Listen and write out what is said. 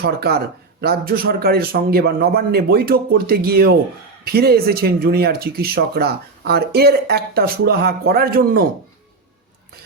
সরকার, রাজ্য সরকারের সঙ্গে বা নবান্নে বৈঠক করতে গিয়েও ফিরে এসেছেন জুনিয়র চিকিৎসকরা। আর এর একটা সুরাহা করার জন্য।